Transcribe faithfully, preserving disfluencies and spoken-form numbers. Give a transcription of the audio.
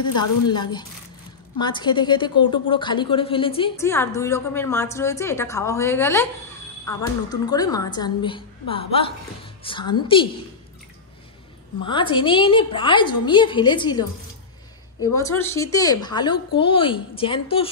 দারুণ লাগে। মাছ খেতে খেতে কৌটো পুরো খালি করে ফেলেছি। আর দুই রকমের মাছ রয়েছে, এটা খাওয়া হয়ে গেলে আবার নতুন করে মাছ আনবে। বাবা শান্তি, মাছ এনে এনে প্রায় জমিয়ে ফেলেছিল। এবছর শীতে ভালো কই জ্যান্ত।